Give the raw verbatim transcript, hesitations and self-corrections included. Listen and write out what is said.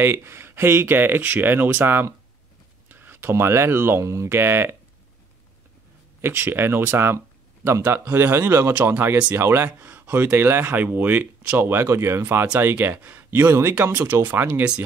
稀嘅 H N O 三同埋咧濃嘅 H N O 三，得唔得？佢哋喺呢兩個狀態嘅時候咧，佢哋咧係會作為一個氧化劑嘅，而佢同啲金屬做反應嘅時